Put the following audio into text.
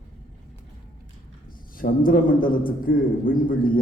சந்திர மண்டலத்துக்கு விண்வெளியை.